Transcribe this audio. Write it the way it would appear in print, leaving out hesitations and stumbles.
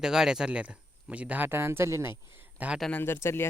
गाड्या चालल्या, म्हणजे 10 टनानं चालली नाही. 10 टनानं जर चालली.